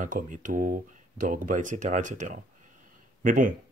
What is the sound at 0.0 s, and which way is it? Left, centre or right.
Speech, right.